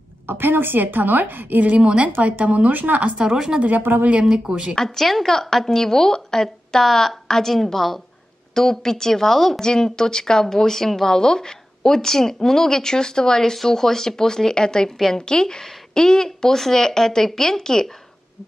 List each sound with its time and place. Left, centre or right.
0.5 s a woman's voice: right
1.7 s a woman's voice: right
2.2 s speech: right
2.7 s speech: right
3.3 s speech: centre
3.6 s speech: right
4.3 s speech: right
4.7 s a woman's voice: centre
8.5 s a woman's voice: centre
9.6 s a woman's voice: left